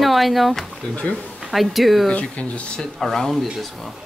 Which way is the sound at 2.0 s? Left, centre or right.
Left.